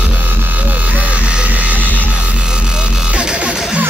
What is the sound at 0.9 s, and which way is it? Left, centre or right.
Music, right.